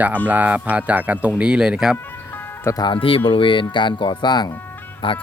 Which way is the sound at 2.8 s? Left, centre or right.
Left.